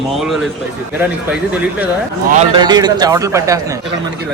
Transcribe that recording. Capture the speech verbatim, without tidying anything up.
మామూలుగా లేదు స్పైసీ. వేరే నీకు స్పైసీ తెలియట్లేదా? ఆల్రెడీ చెమటలు పట్టేస్తున్నాయి. ఇక్కడ మనకి.